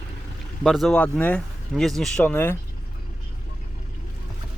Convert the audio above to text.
Bardzo ładny, niezniszczony.